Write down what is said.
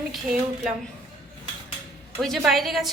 আমি খেয়ে উঠলাম, ওই যে বাইরে গেছে।